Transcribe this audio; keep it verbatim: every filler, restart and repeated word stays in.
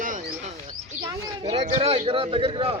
ఇక్కడ దగ్గరికి రా.